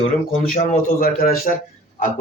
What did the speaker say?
Konuşan Vatoz arkadaşlar.